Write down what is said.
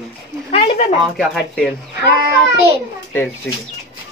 हाँ क्या head tell? Tell. Tell ठीक है।